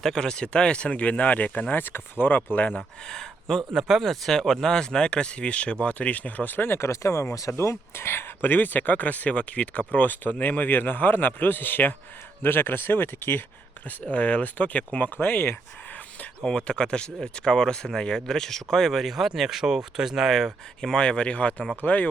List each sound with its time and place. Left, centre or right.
0.0 s speech: centre; by 2.4 s left
2.7 s speech: centre
3.8 s speech: centre; by 6.7 s left
6.7 s speech: left
7.4 s speech: left
14.0 s speech: left
16.4 s speech: centre
20.9 s speech: centre